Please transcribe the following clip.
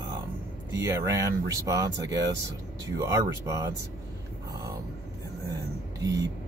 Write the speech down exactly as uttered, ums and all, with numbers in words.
Um, the Iran response, I guess, to our response, um, and then the